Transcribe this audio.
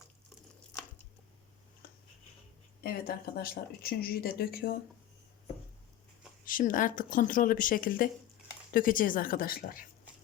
Evet arkadaşlar, üçüncüyü de döküyorum. Şimdi artık kontrollü bir şekilde dökeceğiz arkadaşlar.